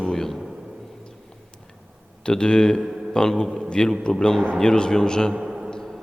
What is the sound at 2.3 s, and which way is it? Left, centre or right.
A man's voice, centre.